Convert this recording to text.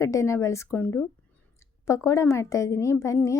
ಗಡ್ಡೆನ ಬಳಸ್ಕೊಂಡು ಪಕೋಡ ಮಾಡ್ತಾಯಿದ್ದೀನಿ. ಬನ್ನಿ.